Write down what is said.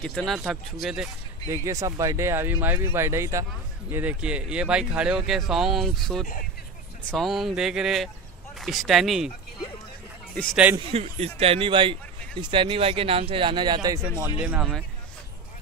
कितना थक चुके थे। देखिए सब बैठे, अभी मैं भी बैठा ही था। ये देखिए ये भाई खड़े होके सॉन्ग देख रहे। स्टैनी भाई के नाम से जाना जाता है इसे मोहल्ले में हमें।